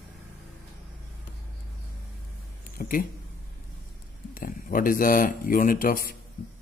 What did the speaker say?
Okay, then what is the unit of